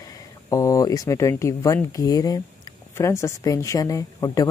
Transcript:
और इसमें 21 गियर हैं, फ्रंट सस्पेंशन है और डबल।